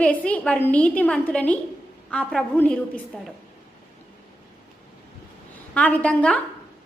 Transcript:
వేసి వారు నీతిమంతులని ఆ ప్రభువు నిరూపిస్తాడు. ఆ విధంగా.